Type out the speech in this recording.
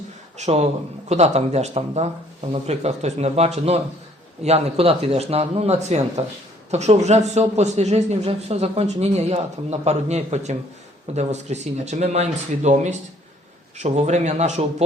Що куди там йдеш там, да? Там, наприклад, хтось мене бачить, ну, Яне, куди ти йдеш? Ну, на цвинтар. Так що вже все після життя, вже все закончено. Ні, ні, я там на пару днів, потім буде Воскресіння. Чи ми маємо свідомість, що во время нашого